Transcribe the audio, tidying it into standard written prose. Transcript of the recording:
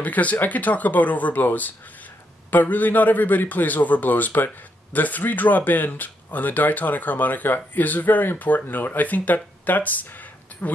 Because I could talk about overblows, but really not everybody plays overblows. But the three draw bend on the diatonic harmonica is a very important note. I think that's